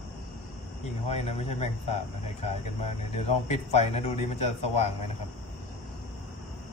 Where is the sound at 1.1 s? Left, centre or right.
Centre.